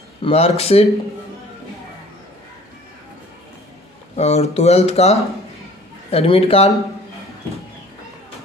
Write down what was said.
Marksheet और 12th का admit card.